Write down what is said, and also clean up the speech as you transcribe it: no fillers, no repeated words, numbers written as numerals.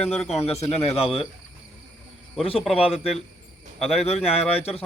എന്നൊരു കോൺഗ്രസിൻ്റെ നേതാവ് ഒരു സുപ്രഭാതത്തിൽ, അതായത് ഒരു ഞായറാഴ്ച ഒരു